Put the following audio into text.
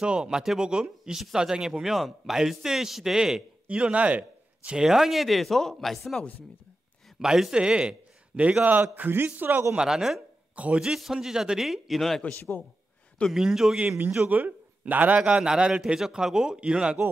그래서 마태복음 24장에 보면 말세 시대에 일어날 재앙에 대해서 말씀하고 있습니다. 말세에 내가 그리스도라고 말하는 거짓 선지자들이 일어날 것이고, 또 민족이 민족을, 나라가 나라를 대적하고 일어나고.